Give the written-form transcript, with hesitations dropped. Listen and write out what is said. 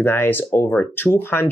Recognized over 200